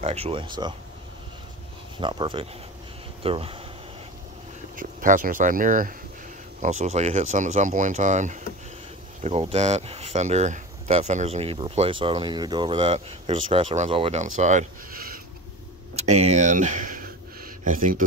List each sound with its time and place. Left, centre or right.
0.0 s speech: right
2.0 s speech: centre
4.7 s speech: right